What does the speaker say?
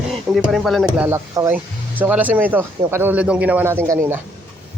Hindi pa rin pala nagla-lock. Okay. So kalasin mo ito, yung katulad ng ginawa natin kanina.